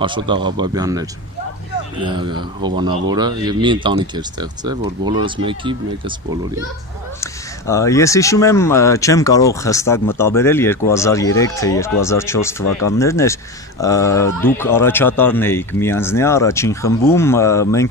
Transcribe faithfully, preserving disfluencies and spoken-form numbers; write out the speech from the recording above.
Աշոտ Աղաբաբյանն էր հովանավորը եւ մի ընտանիք էր ստեղծել, որ բոլորս մեկի, մեկս բոլորի։ Ես հիշում եմ, չեմ կարող հստակ մտաբերել երկու հազար երեք թե երկու հազար չորս թվականներն էր, դուք առաջատարն էիք միանձնյա առաջին խմբում, մենք։